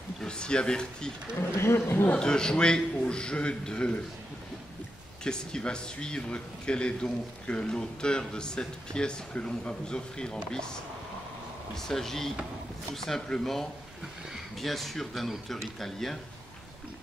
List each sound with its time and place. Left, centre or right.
0.2 s speech: centre
1.6 s speech: left
2.1 s speech: centre
5.2 s speech: centre